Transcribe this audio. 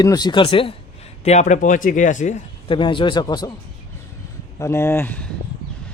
નું શિખર છે, તે આપણે પહોંચી ગયા છીએ. તમે અહીં જોઈ શકો છો. અને.